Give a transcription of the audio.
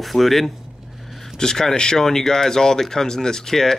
Fluted. Just kind of showing you guys all that comes in this kit.